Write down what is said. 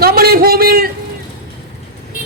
നമ്മൾ ഈ ഭൂമിയിൽ.